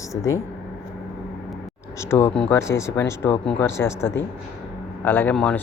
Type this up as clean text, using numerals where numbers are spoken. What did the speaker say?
Stoking car చేసే పని stoking car చేస్తుంది. అలాగే మనుషులు.